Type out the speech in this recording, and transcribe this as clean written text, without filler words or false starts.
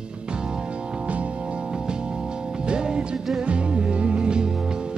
Day to day.